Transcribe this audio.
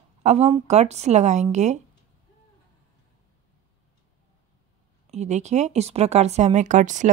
अब हम कट्स लगाएंगे। ये देखिए, इस प्रकार से हमें कट्स।